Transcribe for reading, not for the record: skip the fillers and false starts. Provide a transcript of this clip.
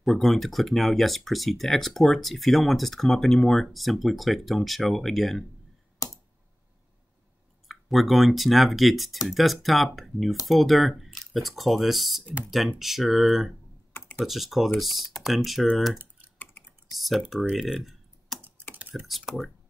We're going to click now, yes, proceed to export. If you don't want this to come up anymore, simply click don't show again. We're going to navigate to the desktop, new folder. Let's call this denture. Let's just call this denture separated export.